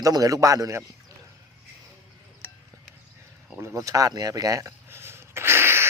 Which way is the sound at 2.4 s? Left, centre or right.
Left.